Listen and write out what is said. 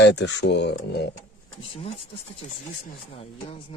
Знаєте, що, ну, 18 стаття, звісно, знаю. Я знаю.